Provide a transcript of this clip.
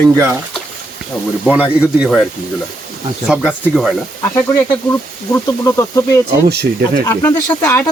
লেঙ্গা, তারপরে বনা, এগুলো দিকে হয় আর কি। এগুলো সব গাছ থেকে হয় না। আশা করি একটা গুরুত্বপূর্ণ তথ্য পেয়েছে। অবশ্যই, definitely. আপনাদের সাথে আরেকটা।